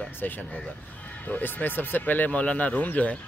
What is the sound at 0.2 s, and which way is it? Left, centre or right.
Speech, left.